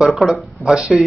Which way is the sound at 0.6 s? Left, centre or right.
Centre.